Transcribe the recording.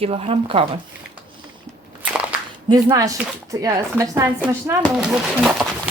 Кілограм кави. Не знаю, що тут смачна, не смачна, ну, в общем,